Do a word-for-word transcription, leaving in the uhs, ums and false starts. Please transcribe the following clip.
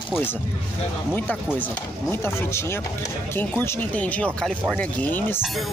Coisa, muita coisa, muita fitinha. Quem curte Nintendinho, ó, California Games.